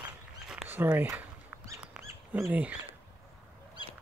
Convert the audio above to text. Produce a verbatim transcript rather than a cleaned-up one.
Sorry. Let me.